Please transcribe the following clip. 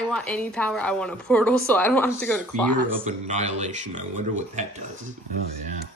I want any power. I want a portal so I don't have to go to class. Spear of Annihilation. I wonder what that does. Oh, yeah.